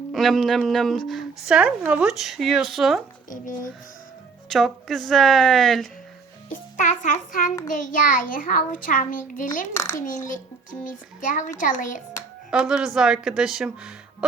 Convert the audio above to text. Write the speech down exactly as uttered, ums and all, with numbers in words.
Nem nem nem. Sen havuç yiyorsun. Evet. Çok güzel. İstersen sen de yarın havuç almaya gidelim mi seninle, ikimiz de havuç alayız. Alırız arkadaşım.